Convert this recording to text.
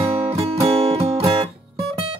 (no speech)